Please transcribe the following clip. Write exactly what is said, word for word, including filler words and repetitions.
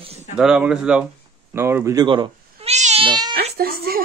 ধরো আমার কাছে দাও, না ওর ভিডিও করো। দাও। আস্তে আস্তে।